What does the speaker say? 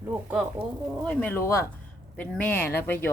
ลูกก็โอ้ยไม่รู้ว่าเป็นแม่แล้วไปหย